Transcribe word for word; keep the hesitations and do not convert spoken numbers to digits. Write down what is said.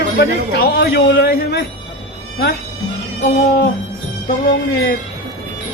วันนี้เก๋าเอาอยู่เลยใช่ไหม ฮะ โอ้โห ตกลงนี่